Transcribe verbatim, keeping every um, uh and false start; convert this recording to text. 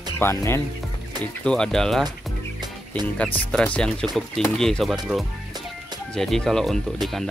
Panen itu adalah tingkat stres yang cukup tinggi Sobat Bro. Jadi kalau untuk di kandang